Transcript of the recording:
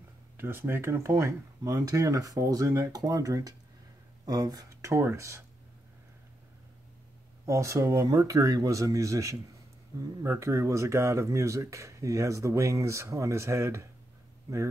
Just making a point. Montana falls in that quadrant of Taurus. Also, Mercury was a musician. Mercury was a god of music. He has the wings on his head.